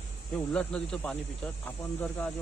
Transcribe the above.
हे उल्हास नदीचं पाणी पितात. आपण जर का.